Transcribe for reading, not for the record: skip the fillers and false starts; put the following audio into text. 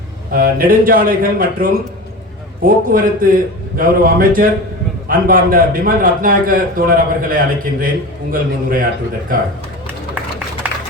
நெடுஞ்சாலைகள் மற்றும் போக்குவரத்து கௌரவ அமைச்சர் அன்பார்ந்த பிமல் ரத்நாயக்க தோழர் அவர்களை அழைக்கின்றேன் உங்கள் முன்னுரையாற்றுவதற்காக.